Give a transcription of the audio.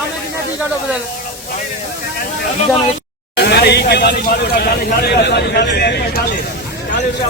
40 40 40 40 40 40.